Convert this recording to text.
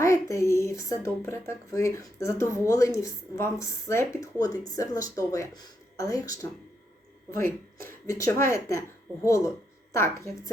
І все добре, так, ви задоволені, вам все підходить, все влаштовує. Але якщо ви відчуваєте голод так, як це